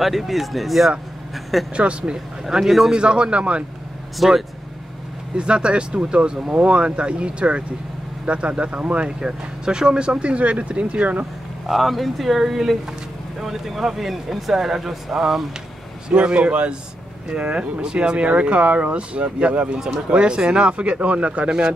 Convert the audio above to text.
The business. Yeah. Trust me. And you know me as a Honda man. Straight. But it's not a S2000. I want a E30. That a my car. So show me some things ready to the interior now. Interior really. The only thing we have inside are just door covers. Yeah, I see I'm here Recaros. We have in some Recaros. What you saying? Now forget the Honda car. Them.